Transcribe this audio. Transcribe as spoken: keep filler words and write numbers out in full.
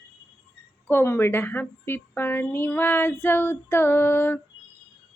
कोंबडा पिपाणी वाजवतो.